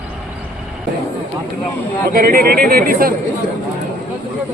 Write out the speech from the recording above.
Okay, ready ready ready sir.